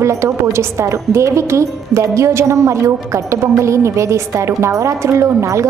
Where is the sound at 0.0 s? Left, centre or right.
Right.